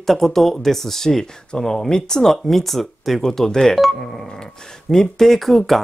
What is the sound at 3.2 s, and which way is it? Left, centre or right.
Speech, centre.